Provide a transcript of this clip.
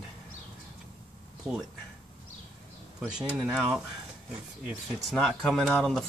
Pull it. Push in and out. If it's not coming out on the